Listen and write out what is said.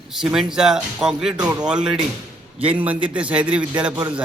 सिमेंटचा concrete road already Jain मंदिर ते सह्याद्री विद्यालयापर्यंत.